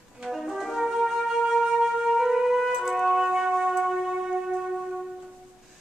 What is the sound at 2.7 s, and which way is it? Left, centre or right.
Music, centre.